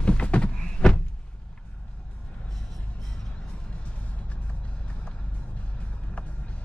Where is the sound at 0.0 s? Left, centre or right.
Left.